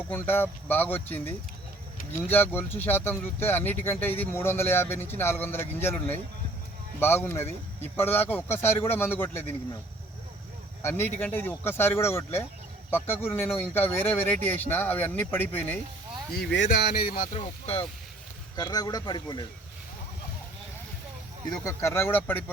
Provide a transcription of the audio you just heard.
పోకుండా బాగొచ్చింది. గింజ గొలుసు శాతం చూస్తే అన్నిటికంటే ఇది 350 నుంచి 400 గింజలు ఉన్నాయి. బాగున్నది. ఇప్పటిదాకా ఒక్కసారి కూడా మందు కొట్టలేదు దీనికి మేము. అన్నిటికంటే ఇది ఒక్కసారి కూడా కొట్టలే. పక్కకు నేను ఇంకా వేరే వెరైటీ వేసిన, అవి అన్నీ పడిపోయినాయి. ఈ వేద అనేది మాత్రం ఒక్క కర్ర కూడా పడిపోలేదు. ఇది ఒక కర్ర కూడా పడిపోలేదు.